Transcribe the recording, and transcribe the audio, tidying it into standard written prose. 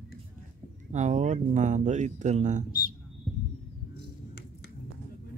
Ơ, nă, dŏ ih tơl nă.